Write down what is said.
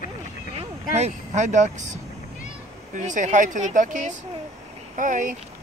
Hi, hi ducks. Did you say hi to the duckies? Hi.